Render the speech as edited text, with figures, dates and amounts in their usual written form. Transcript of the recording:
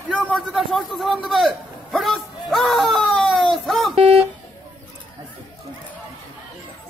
মর্যাদা সহস্র সালাম দেবে। সালাম।